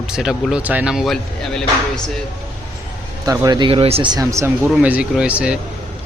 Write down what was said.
Set আপগুলো China mobile available রয়েছে। তারপর এদিকে রয়েছে স্যামসাং গুরু ম্যাজিক রয়েছে।